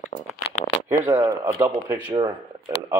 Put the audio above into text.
Here's a double picture.